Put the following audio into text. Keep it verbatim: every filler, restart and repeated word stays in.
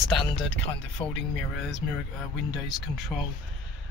Standard kind of folding mirrors, mirror uh, windows control.